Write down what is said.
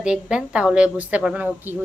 দেখবেন তাহলে বুঝতে পারবেন ও কি।